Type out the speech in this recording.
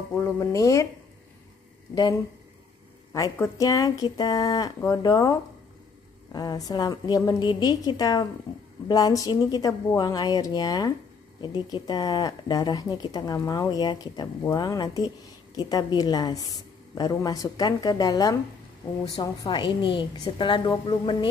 20 menit dan berikutnya kita godok. Selama dia mendidih, kita blanch ini, kita buang airnya. Jadi kita darahnya kita nggak mau ya, kita buang, nanti kita bilas, baru masukkan ke dalam bumbu songfa ini. Setelah 20 menit.